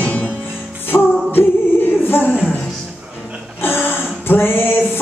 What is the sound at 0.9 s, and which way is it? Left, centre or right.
Music, left.